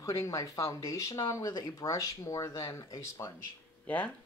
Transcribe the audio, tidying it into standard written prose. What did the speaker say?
Putting my foundation on with a brush more than a sponge. Yeah?